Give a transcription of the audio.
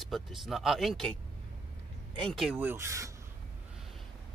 But it's not. Enkei wheels.